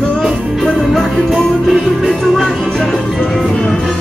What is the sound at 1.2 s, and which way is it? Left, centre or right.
Music, centre.